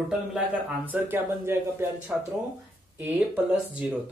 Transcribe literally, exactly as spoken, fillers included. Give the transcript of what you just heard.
Total मिलाकर answer क्या बन जाएगा प्यारे छात्रों, ए प्लस जीरो।